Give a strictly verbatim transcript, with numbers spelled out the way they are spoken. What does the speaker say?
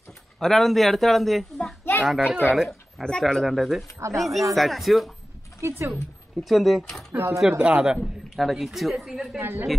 ഒരാളെന്ത്? അടുത്ത ആളെന്ത്? ആണ്ട് അടുത്ത ആള്, അടുത്ത ആള് തണ്ടത് സച്ചു. കിച്ചു. കിച്ചു എന്ത്? കിച്ചു എടുത്ത്. ആ അതാ താണ്ട കിച്ചു.